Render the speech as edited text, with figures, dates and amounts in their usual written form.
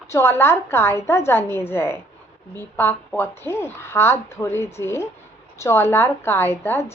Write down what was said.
চলার কায়দা জানিয়ে যায়। বিপাক পথে হাত ধরে যে চলার কায়দা।